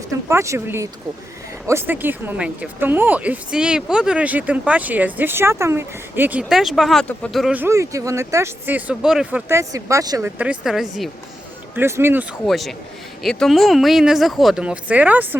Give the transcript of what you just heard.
Тим паче влітку. Ось таких моментів. Тому і в цієї подорожі, тим паче я з дівчатами, які теж багато подорожують, і вони теж ці собори фортеці бачили 300 разів, плюс-мінус схожі. І тому ми і не заходимо в цей раз.